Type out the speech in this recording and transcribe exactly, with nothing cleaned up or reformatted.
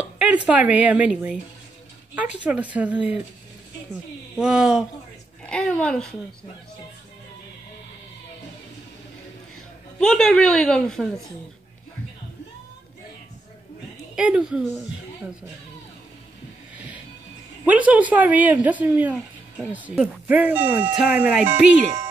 And it's five A M anyway. I just want to tell you. Well, and I want to. Well, I really don't feel. And when it's almost five A M, doesn't mean I see. It's a very long time, and I beat it.